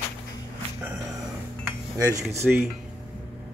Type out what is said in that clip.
As you can see,